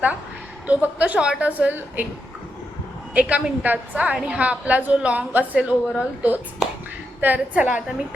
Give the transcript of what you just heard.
तो फक्त शॉर्ट असेल एका मिनटाचा आणि हा आपला जो लॉंग असेल ओव्हरऑल तोच. तर चला, आता मी.